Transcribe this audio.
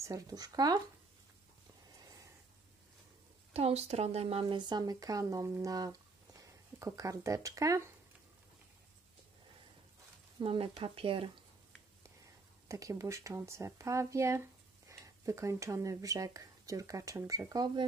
Serduszka. Tą stronę mamy zamykaną na kokardeczkę. Mamy papier, takie błyszczące pawie, wykończony brzeg dziurkaczem brzegowym.